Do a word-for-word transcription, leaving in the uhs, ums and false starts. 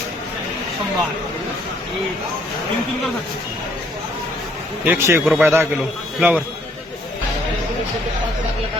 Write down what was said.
एकशे एक रुपये दहा किलो फ्लावर.